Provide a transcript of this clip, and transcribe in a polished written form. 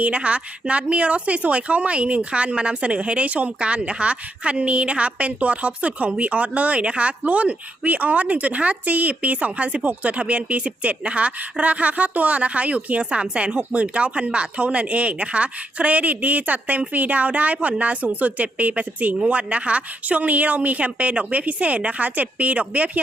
นะคะ นัดมีรถสวยๆเข้าใหม่หนึ่งคันมานำเสนอให้ได้ชมกันนะคะ คันนี้นะคะเป็นตัวท็อปสุดของ Vios เลยนะคะ รุ่น Vios 1.5G ปี 2016 จดทะเบียนปี 17 นะคะ ราคาค่าตัวนะคะอยู่เพียง 369,000 บาทเท่านั้นเองนะคะ เครดิตดีจัดเต็มฟรีดาวน์ได้ผ่อนนานสูงสุด 7 ปี 84 งวดนะคะ ช่วงนี้เรามีแคมเปญดอกเบี้ยพิเศษนะคะ 7 ปีดอกเบี้ยเพียง